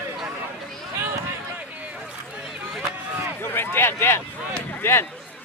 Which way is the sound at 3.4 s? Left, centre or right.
Left.